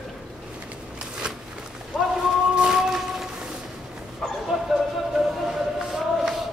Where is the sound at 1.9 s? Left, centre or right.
Centre.